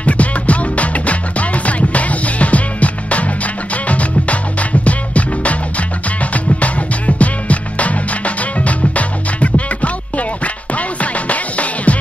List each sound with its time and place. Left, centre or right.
0.0 s music: left